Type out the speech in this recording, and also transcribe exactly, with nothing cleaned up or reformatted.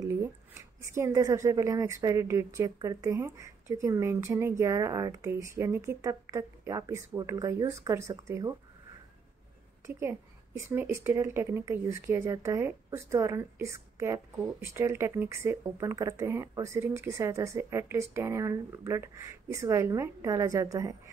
लिए। इसके अंदर सबसे पहले हम expiry date check करते हैं, जो कि मेंशन है ग्यारह आठ तेईस, यानी कि तब तक आप इस बोतल का यूज़ कर सकते हो। ठीक है, इसमें स्टेराइल टेक्निक का यूज़ किया जाता है। उस दौरान इस कैप को स्टेराइल टेक्निक से ओपन करते हैं और सिरिंज की सहायता से at least ten M L blood इस वाइल में डाला जाता है।